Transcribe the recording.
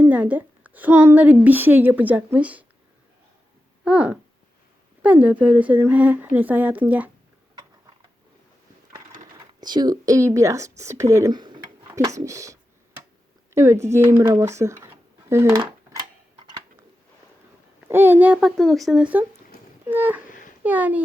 Nerede? Soğanları bir şey yapacakmış. Ha. Ben de hep öyle söylerim. He, neyse hayatım gel. Şu evi biraz süpürelim. Pismiş. Evet, gamer havası. Hı. Ne yapmaktan hoşlanırsın? Yani.